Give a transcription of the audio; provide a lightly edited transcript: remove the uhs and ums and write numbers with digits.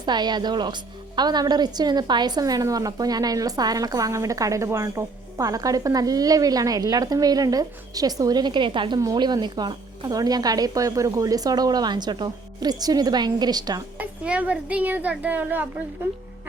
Yadav vlogs. അപ്പോൾ നമ്മുടെ റിച്ചിന് ഇന്ന് പായസം വേണമെന്ന് പറഞ്ഞപ്പോൾ ഞാൻ അതിനുള്ള സാധനങ്ങളൊക്കെ വാങ്ങാൻ വേണ്ടി കടയിൽ പോകണം കേട്ടോ. പാലക്കാട് ഇപ്പം നല്ല വെയിലാണ്, എല്ലായിടത്തും വെയിലുണ്ട്. പക്ഷേ സൂര്യനൊക്കെ തലയുടെ മോളി വന്നിരിക്കുവാണ്. അതുകൊണ്ട് ഞാൻ കടയിൽ പോയപ്പോൾ ഒരു ഗോലി സോഡ കൂടെ വാങ്ങിച്ചു കേട്ടോ. റിച്ചുവിന് ഇത് ഭയങ്കര ഇഷ്ടമാണ്. ഞാൻ വെറുതെ ഇങ്ങനെ തൊട്ടു, അപ്പോഴേക്കും.